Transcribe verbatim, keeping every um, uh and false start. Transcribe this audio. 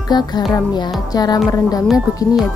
Juga garam ya. Cara merendamnya begini ya.